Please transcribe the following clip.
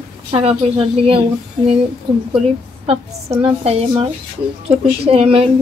টাকা পয়সার দিকে খুব গরিব, পারছে না, তাই আমার ছোট ছেলে মেয়ে।